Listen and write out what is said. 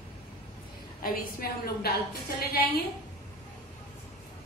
अब इसमें हम लोग डालते चले जाएंगे।